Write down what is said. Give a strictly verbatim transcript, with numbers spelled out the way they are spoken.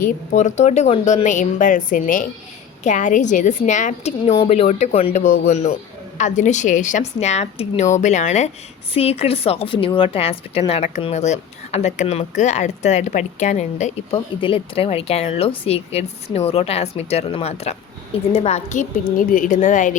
പുറത്തോട്ട് കൊണ്ടുവന്ന ഇമ്പൾസിനെ ക്യാരി ചെയ്ത് സിനാപ്റ്റിക് നോബിലോട്ട് കൊണ്ടുപോകുന്നു. അതിനുശേഷം synaptic നോബിലാണ് secrets of neuro transmitter നടക്കുന്നത്. അതൊക്കെ നമുക്ക് അടുത്തതായിട്ട് പഠിക്കാനുണ്ട്. ഇപ്പം ഇതിൽ ഇത്രേ പഠിക്കാനുള്ളൂ, secrets neuro transmitter എന്ന് മാത്രം. ഇതിൻ്റെ ബാക്കി പിന്നീട് ഇടുന്നതായിരിക്കും.